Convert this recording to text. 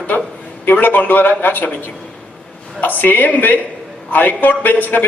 ഇവിടെ കൊണ്ടുവരാൻ ഞാൻ ശ്രമിക്കും. ആ same way high court ബെഞ്ചിനെ.